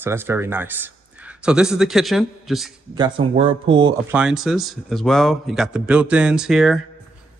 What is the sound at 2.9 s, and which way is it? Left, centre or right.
Speech, centre.